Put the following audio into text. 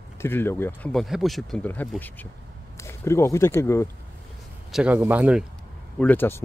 드리려고요. 한번 해보실 분들은 해보십시오. 그리고 엊그저께 제가 그 마늘 올렸지 않습니까?